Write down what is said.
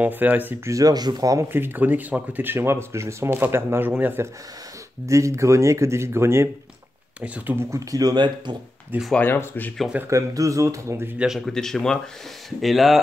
En faire ici plusieurs. Je prends vraiment que les vides-greniers qui sont à côté de chez moi parce que je vais sûrement pas perdre ma journée à faire des vides-greniers que des vides-greniers. Et surtout beaucoup de kilomètres pour des fois rien, parce que j'ai pu en faire quand même deux autres dans des villages à côté de chez moi. Et là,